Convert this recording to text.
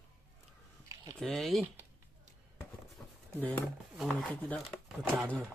Okay. Then I want to take it out the charger.